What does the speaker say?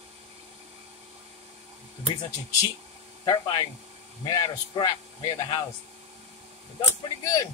To be such a cheap turbine made out of scrap made at the house. It does pretty good.